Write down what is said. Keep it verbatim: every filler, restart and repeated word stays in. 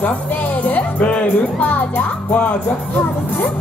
ベール、ベール、ファージャ、ファージャ、ハーデス。